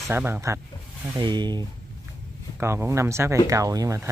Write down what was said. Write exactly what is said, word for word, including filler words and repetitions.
Xã Bàn Thạch thì còn cũng năm sáu cây cầu nhưng mà.